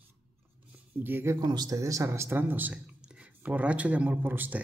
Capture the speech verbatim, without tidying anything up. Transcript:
Llegue con ustedes arrastrándose, borracho de amor por ustedes.